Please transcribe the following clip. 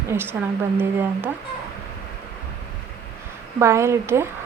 ಎಷ್ಟು ಚೆನ್ನಾಗಿ ಬಂದಿದೆ ಅಂತ. ಬಾಯಲ್ಲಿಟ್ಟರೆ.